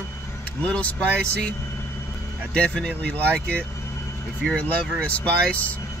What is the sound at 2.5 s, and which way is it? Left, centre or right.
Music, centre.